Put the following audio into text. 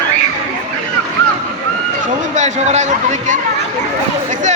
সবুজ ভাই সবার আগে উঠতে দেখেন, দেখছেন?